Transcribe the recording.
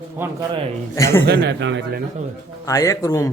Phone કરે ઈ ચાલુ છે ને અટાણે એટલે એને ખબર. આ એક રૂમ.